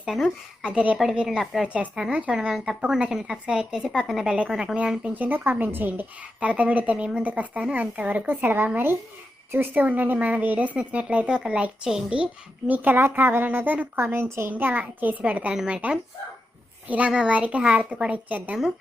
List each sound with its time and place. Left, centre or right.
0.0 s a woman's voice: centre